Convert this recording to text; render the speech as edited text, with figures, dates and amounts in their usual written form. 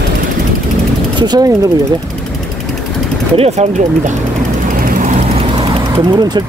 주차장이 넓어야 돼. 그래야 사람들이 옵니다. 건물은 절대.